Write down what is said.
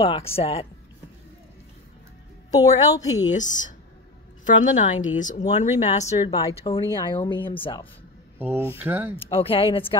Box set. 4 LPs from the 90s, one remastered by Tony Iommi himself. Okay. Okay, and it's got